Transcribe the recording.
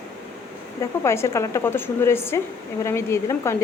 দেখো পায়েসের কালারটা কত সুন্দর এসছে। এবার আমি দিয়ে দিলাম।